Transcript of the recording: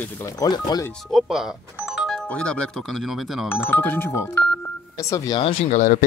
Galera, olha, olha isso. Opa! Corrida Black tocando de 99. Daqui a pouco a gente volta. Essa viagem, galera, eu